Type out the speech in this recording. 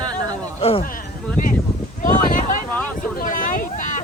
เออ โอ้ยเฮ้ยบ่ได้